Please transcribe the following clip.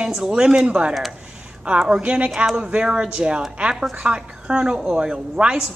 Lemon butter, organic aloe vera gel, apricot kernel oil, rice.